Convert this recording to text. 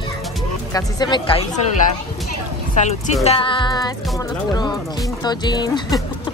Casi se me cae el celular. Saludcita, es como nuestro quinto gin.